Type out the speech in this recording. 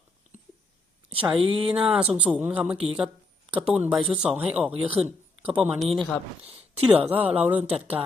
ใช้หน้าสูงๆนะครับเมื่อกี้ก็กระตุ้นใบชุด 2 ให้ออกเยอะขึ้น ก็ประมาณนี้นะครับ ที่เหลือก็เราเริ่มจัดการ